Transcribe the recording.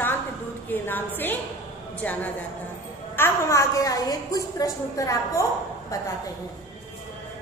शांति दूत के नाम से जाना जाता है। अब हम आगे आइए, कुछ प्रश्न उत्तर आपको बताते हैं।